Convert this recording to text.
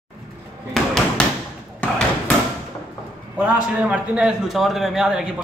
Hola, soy Daniel Martínez, luchador de MMA del equipo.